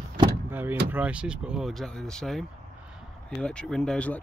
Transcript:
Varying prices, but all exactly the same. The electric windows, electric